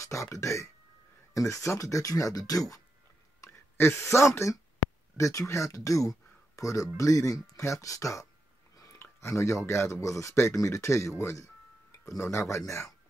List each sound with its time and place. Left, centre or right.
0.0 s speech: left
3.4 s speech: left
8.9 s speech: left